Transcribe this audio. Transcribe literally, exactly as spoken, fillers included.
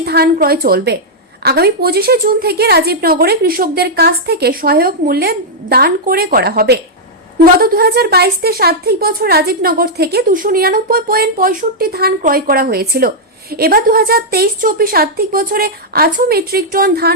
ধান ক্রয় চলবে। আগামী পঁচিশে জুন থেকে রাজীবনগরে কৃষকদের কাছ থেকে সহায়ক মূল্যে দান করে করা হবে। গত দু হাজার বাইশ তেইশ আর্থিক বছর রাজীবনগর থেকে দুশো নিরানব্বই পয়েন্ট পঁয়ষট্টি ধান ক্রয় করা হয়েছিল। এবার দু হাজার তেইশ চব্বিশ আর্থিক বছরে আটশো মেট্রিক টন ধান।